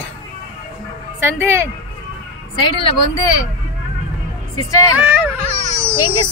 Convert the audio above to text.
சந்து சைடுல வந்து சிஸ்டர் எங்க?